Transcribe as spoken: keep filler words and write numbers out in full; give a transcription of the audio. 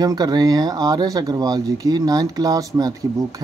हम कर रहे हैं आर एस अग्रवाल जी की ninth class math की बुक।